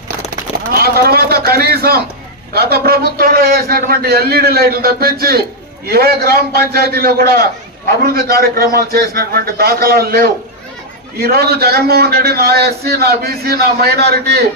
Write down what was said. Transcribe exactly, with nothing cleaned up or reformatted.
ఆ తర్వాత కనీసం గత ప్రభుత్వంలో వేసినటువంటి ఎల్ఈడి లైట్లు తప్పించి ఏ గ్రామ పంచాయతీలో కూడా అభివృద్ధి కార్యక్రమాలు చేసినటువంటి దాఖలాలు లేవు. ఈ రోజు జగన్మోహన్ రెడ్డి నా ఎస్సీ, నా బీసీ, నా మైనారిటీ.